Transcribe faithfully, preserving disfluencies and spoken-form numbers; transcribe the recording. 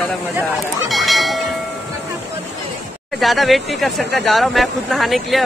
ज्यादा मजा आ रहा है। ज्यादा वेट नहीं कर सकता, जा रहा हूँ मैं खुद नहाने के लिए।